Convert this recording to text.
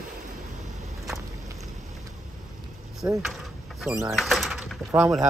See? So nice. The problem with